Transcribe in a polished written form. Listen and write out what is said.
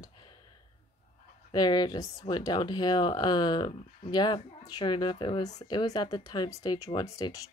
there it just went downhill. Yeah, sure enough, it was at the time stage 1, stage